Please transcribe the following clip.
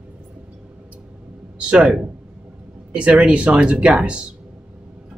So, is there any signs of gas?